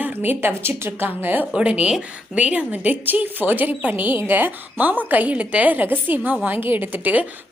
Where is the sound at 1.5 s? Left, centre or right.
Centre.